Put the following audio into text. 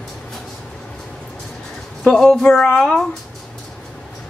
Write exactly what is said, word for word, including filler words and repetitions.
But overall,